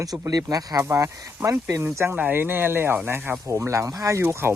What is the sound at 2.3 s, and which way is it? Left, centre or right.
Speech, right.